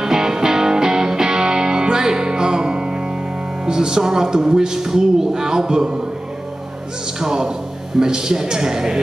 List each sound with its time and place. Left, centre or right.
0.0 s music: centre
3.6 s speech: centre
7.2 s speech: centre